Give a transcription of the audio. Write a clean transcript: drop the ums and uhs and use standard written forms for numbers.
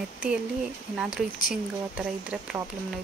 ನೆತ್ತಿಯಲ್ಲಿ ಏನಾದರೂ ಇಚ್ಚಿಂಗ್ ಆ ಥರ ಇದ್ದರೆ ಪ್ರಾಬ್ಲಮ್.